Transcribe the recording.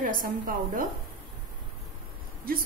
Rasam powder. Just